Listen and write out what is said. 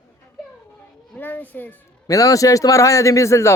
মেলানো শেষ। মেলানো শেষ, তোমার হয় না, তুমি পিছিয়ে যাও।